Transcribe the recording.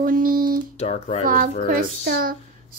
Darkrai Reverse. Crystal.